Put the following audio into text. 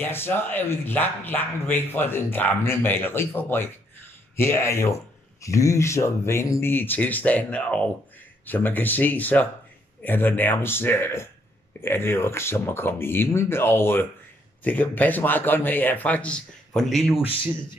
Ja, så er vi langt, langt væk fra den gamle malerifabrik. Her er jo lys og venlige tilstande, og som man kan se, så er der nærmest, er det jo som at komme i himlen, og det kan passe meget godt med, at jeg faktisk for en lille uge.